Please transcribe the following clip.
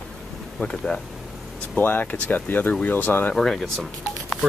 Look at that. It's black. It's got the other wheels on it. We're gonna get some.